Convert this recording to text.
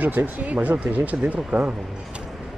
Mas tem gente dentro do carro.